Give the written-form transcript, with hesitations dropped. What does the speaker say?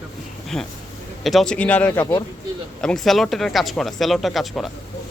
হ্যাঁ, এটা হচ্ছে ইনারের কাপড় এবং স্যালোয়ারটার কাজ করা, স্যালোয়ারটা কাজ করা।